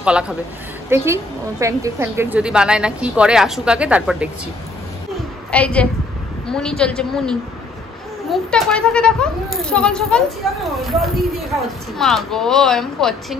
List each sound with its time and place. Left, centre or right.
0.0 s a woman's voice: centre
5.5 s a woman's voice: centre
8.3 s a woman's voice: centre